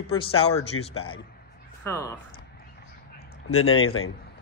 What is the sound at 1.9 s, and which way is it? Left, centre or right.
Speech, centre.